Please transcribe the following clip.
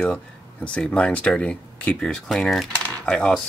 You can see mine's dirty, keep yours cleaner. I also